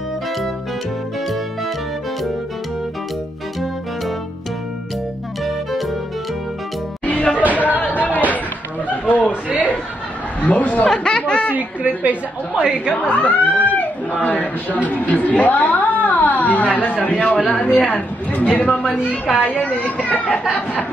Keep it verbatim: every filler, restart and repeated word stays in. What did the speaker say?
Hindi lang pala ano eh. Oh, see? Most of Mga secret face. Oh my God. Wow! Hindi niya alam, sabi niya, wala ano yan. Hindi naman manika yan eh.